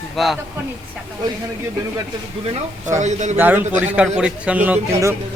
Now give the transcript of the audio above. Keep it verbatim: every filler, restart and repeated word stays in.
বাহ, ওইখানে গিয়ে মেনু কার্ডটা তুলে নাও সবাইকে, তাহলে দারুণ পরিষ্কার পরিচ্ছন্ন কিন্তু।